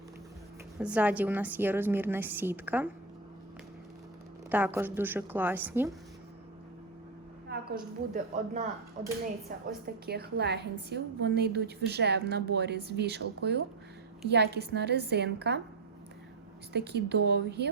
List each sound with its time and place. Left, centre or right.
0.8 s a woman's voice: centre
4.5 s a woman's voice: centre
7.5 s a woman's voice: right
16.7 s a woman's voice: right